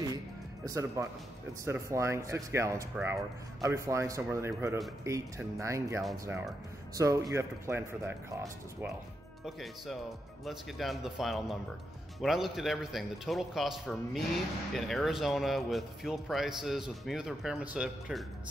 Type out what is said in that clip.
Instead of flying 6 gallons per hour, I'll be flying somewhere in the neighborhood of 8 to 9 gallons an hour. So you have to plan for that cost as well. Okay, so let's get down to the final number. When I looked at everything, the total cost for me in Arizona with fuel prices, with me with the repairman center